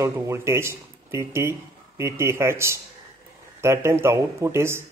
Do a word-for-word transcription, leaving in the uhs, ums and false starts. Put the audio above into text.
Voltage V T, V T H, that time the output is.